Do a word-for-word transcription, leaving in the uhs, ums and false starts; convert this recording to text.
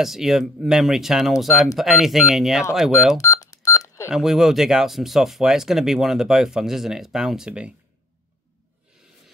That's your memory channels. I haven't put anything in yet, but I will. And we will dig out some software. It's gonna be one of the Baofengs, isn't it? It's bound to be.